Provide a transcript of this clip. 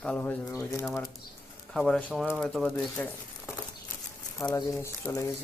কালো হয়ে যাবে। ওই দিন আমার খাবারের সময় হয়তো বা দু একটা কালা জিনিস চলে গেছে।